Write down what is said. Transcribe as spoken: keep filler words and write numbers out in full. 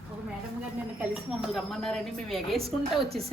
ఒక మేడం గారు నిన్న కలిసి మమ్మల్ని రమ్మన్నారని మేము ఎగేసుకుంటా వచ్చేసాం.